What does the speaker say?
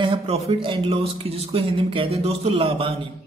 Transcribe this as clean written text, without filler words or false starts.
है profit and loss की, जिसको हिंदी में कहते हैं दोस्तों लाभ हानि।